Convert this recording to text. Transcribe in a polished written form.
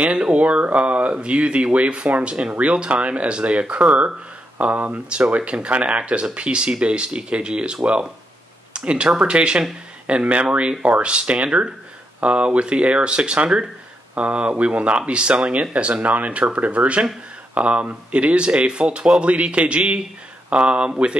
And or view the waveforms in real time as they occur, so it can kind of act as a PC-based EKG as well. Interpretation and memory are standard with the AR600. We will not be selling it as a non-interpretive version. It is a full 12-lead EKG with